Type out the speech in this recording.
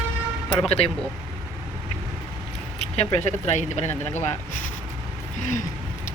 Para makita yung buo. Siyempre, second try, hindi pa rin natin nagawa.